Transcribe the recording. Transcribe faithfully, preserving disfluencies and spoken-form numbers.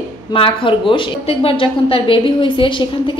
মা খরগোশ প্রত্যেকবার যখন তার বেবি হয়েছে সেখান থেকে।